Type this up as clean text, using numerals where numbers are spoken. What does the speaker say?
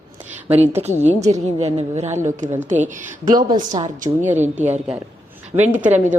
మరి ఇంతకీ ఏం జరిగింది అన్న వివరాల్లోకి వెళ్తే, global star junior NTR గారు వెండితెర మీద.